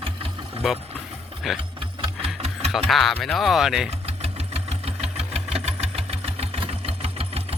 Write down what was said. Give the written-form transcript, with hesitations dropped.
บบ เขาท่าไหมเนาะนี่